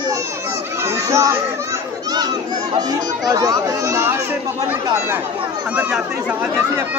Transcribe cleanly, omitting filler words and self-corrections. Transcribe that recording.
अभी आपने नाक से बबल निकालना है, अंदर जाते ही साथ जैसे ही आपका।